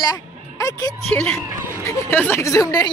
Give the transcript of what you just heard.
Ay, qué chula. It was like zoomed in.